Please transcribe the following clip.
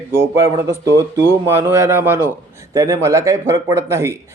गोपाळ म्हणत असतो, तू मानो या ना मानो, त्याने मला काही फरक पडत नाही.